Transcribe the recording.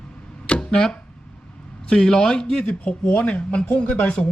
นะครับ 426 โวลต์เนี่ยมันพุ่งขึ้นไปสูง